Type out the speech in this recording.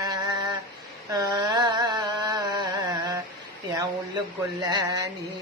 என் உள்ளுக்குள்ள நீ.